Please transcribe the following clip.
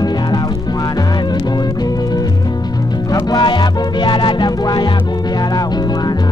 Tafwaya kupyala, tafwaya kupyala umwana.